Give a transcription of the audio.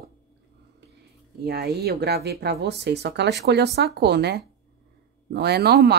E aí, eu gravei pra vocês. Só que ela escolheu essa cor, né? Não é normal.